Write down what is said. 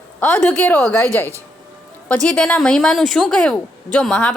અધકેરો અઘાઈ જાય છે. પછી તેના મહિમાનું શું કહેવું? જો મહા.